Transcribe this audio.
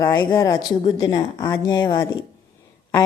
రాయగారు అచ్చుగుద్దిన ఆజ్ఞేయవాది.